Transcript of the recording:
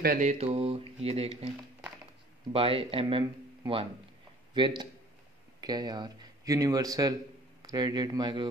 पहले तो ये देख लें, bye MM1 with क्या यार, universal credit micro.